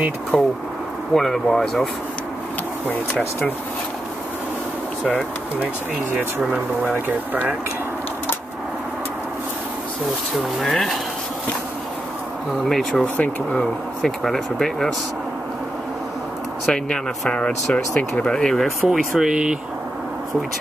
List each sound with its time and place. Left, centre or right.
0.3 s speech: centre
10.6 s speech: centre
12.6 s speech: centre
13.2 s speech: centre
14.0 s speech: centre
16.6 s speech: centre
18.9 s speech: centre